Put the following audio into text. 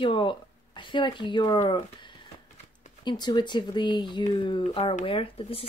I feel like you're intuitively, you are aware that this is